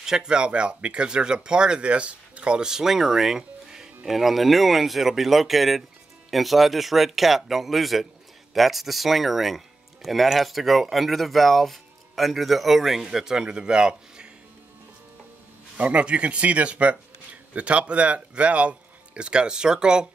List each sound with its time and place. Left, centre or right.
0.0 s speech: centre
15.8 s speech: right